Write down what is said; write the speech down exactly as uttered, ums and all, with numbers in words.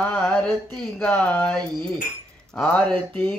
आरती गाई आरती.